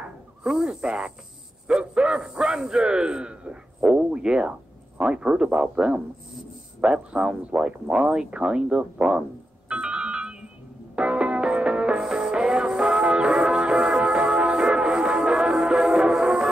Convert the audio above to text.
Who's back? The Surf Grungers! Oh, yeah. I've heard about them. That sounds like my kind of fun.